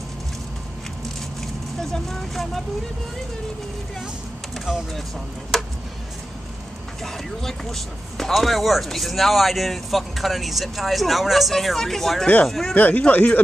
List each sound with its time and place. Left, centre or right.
1.8 s speech: centre
7.0 s speech: centre
12.7 s speech: left